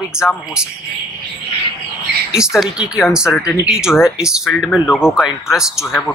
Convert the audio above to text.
Exam हो सकता है। इस तरीके की अनसर्टेनिटी जो है इस फील्ड में लोगों का इंटरेस्ट जो है वो